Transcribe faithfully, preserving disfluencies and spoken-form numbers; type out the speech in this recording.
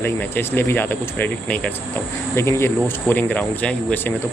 ही match है, इसलिए भी ज़्यादा कुछ प्रेडिक्ट नहीं कर सकता हूँ। लेकिन ये low scoring grounds हैं U S A में तो।